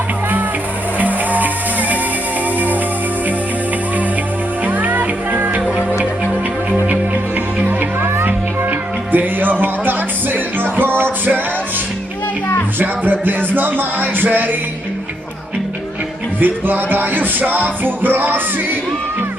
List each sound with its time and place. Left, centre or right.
0.9 s music: right
4.6 s music: right
7.6 s music: right
12.8 s music: right
16.4 s music: right